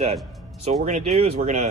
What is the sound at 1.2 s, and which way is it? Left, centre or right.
Speech, right.